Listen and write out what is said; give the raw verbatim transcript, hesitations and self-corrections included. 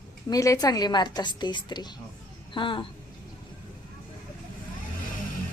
मी लय चांगली मारत असते इस्त्री. हो. हां.